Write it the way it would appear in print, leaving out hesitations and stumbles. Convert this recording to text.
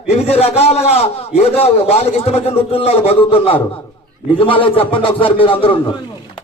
వివిధ రకాలుగా ఏదో వాళ్ళకి ఇష్టమైన వృత్తుల్లో వాళ్ళు బతుకుతున్నారు. నిజమాలే చెప్పండి ఒకసారి మీరు అందరూ.